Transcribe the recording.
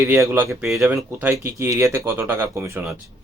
এরিয়াগুলোকে পেয়ে যাবেন, কোথায় কী কী এরিয়াতে কত টাকা কমিশন আছে।